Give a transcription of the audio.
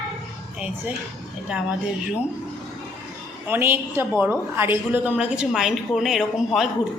এই যে এটা আমাদের রুম, অনেকটা বড়। আর এগুলো তোমরা কিছু মাইন্ড করো না, এরকম হয় ঘুরতে।